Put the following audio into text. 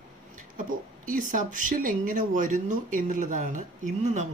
അപ്പോൾ ഈ സബ്ഷെൽ എങ്ങനെ വരുന്നു എന്നുള്ളതാണ് ഇന്ന് നമുക്ക്.